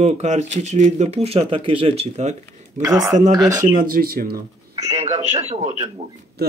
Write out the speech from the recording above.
Karci, czyli dopuszcza takie rzeczy, tak? Bo zastanawia się nad życiem, no. Księga Przysłów o tym mówi.